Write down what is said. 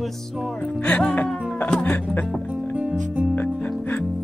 Was sore.